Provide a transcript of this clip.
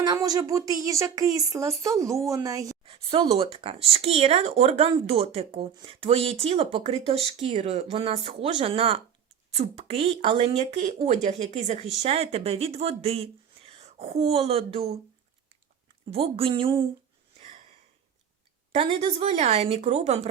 Вона може бути їжа кисла, солона, солодка. Шкіра – орган дотику. Твоє тіло покрито шкірою. Вона схожа на цупкий, але м'який одяг, який захищає тебе від води, холоду, вогню та не дозволяє мікробам.